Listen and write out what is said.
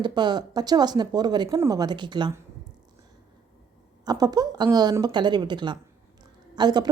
இந்த பச்சை வாசனை போகிற வரைக்கும் நம்ம வதக்கிக்கலாம். அப்பப்போ அங்கே நம்ம கிளறி விட்டுக்கலாம். அதுக்கப்புறம்.